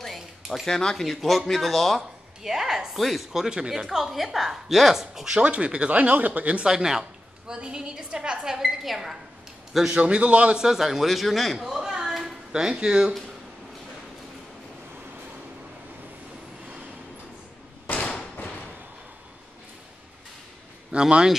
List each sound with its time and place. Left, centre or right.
0.5 s speech: centre
2.4 s a woman's voice: centre
3.4 s a woman's voice: centre
5.4 s speech: right
6.7 s a woman's voice: centre
8.5 s a woman's voice: centre
9.9 s speech: right
10.6 s a man's voice: centre
20.9 s a woman's voice: centre